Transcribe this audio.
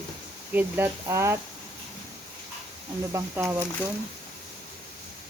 Kidlat at ano bang tawag doon?